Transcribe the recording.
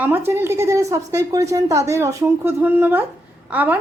আমার চ্যানেলটিকে যারা সাবস্ক্রাইব করেছেন তাদের অসংখ্য ধন্যবাদ। আবার।